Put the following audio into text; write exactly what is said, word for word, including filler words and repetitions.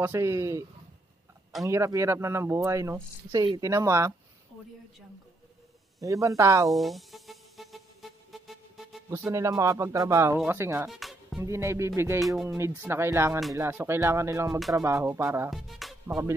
Kasi ang hirap-hirap na ng buhay, no? Kasi tinan mo ah, yung ibang tao gusto nilang makapagtrabaho kasi nga hindi na ibibigay yung needs na kailangan nila. So kailangan nilang magtrabaho para makabili.